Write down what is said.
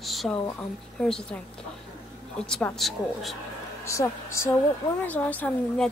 So, here's the thing. It's about schools. So when was the last time that